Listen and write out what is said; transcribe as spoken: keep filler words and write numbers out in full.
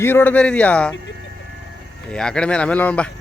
ಈ ರೋಡ್ ಬೇರೆ ಇದೆಯಾ? ಏ, ಆ ಕಡೆ ಮೇಲೆ ಆಮೇಲೆ ನೋಡೋಣ ಬಾ.